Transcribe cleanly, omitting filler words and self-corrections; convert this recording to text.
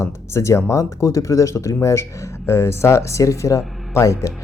За діамант, коли ти пройдеш, то отримаєш серфера Пайпер.